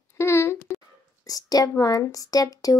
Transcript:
Step 1, step 2.